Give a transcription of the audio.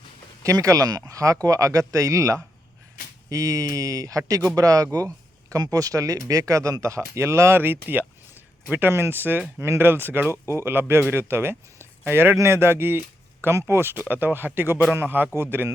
ಕೆಮಿಕಲನ್ನು ಹಾಕುವ ಅಗತ್ಯ ಇಲ್ಲ. ಈ ಹಟ್ಟಿ ಗೊಬ್ಬರ ಹಾಗೂ ಕಂಪೋಸ್ಟಲ್ಲಿ ಬೇಕಾದಂತಹ ಎಲ್ಲ ರೀತಿಯ ವಿಟಮಿನ್ಸ್, ಮಿನರಲ್ಸ್ಗಳು ಲಭ್ಯವಿರುತ್ತವೆ. ಎರಡನೇದಾಗಿ, ಕಂಪೋಸ್ಟ್ ಅಥವಾ ಹಟ್ಟಿ ಗೊಬ್ಬರವನ್ನು ಹಾಕುವುದರಿಂದ.